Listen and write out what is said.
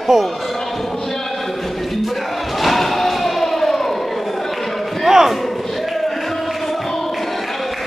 Oh. Oh.